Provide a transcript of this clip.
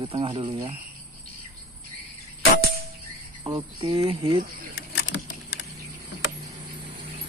Di tengah dulu ya. Oke, hit.